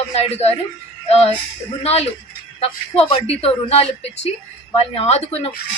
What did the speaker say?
నాయుడు గారు రుణాలు తక్కువ వడ్డీతో రుణాలు ఇప్పించి వాళ్ళని ఆదుకున్న.